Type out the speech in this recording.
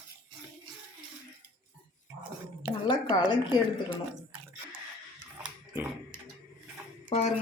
நல்லா கலக்கி எடுத்துக்கணும். பாருங்க.